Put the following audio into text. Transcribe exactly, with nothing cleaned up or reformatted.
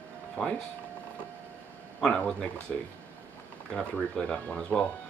Vice? Oh no, it was Naked City. Gonna have to replay that one as well.